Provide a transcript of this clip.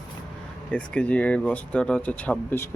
SKG এই বস্তাটা হচ্ছে 26।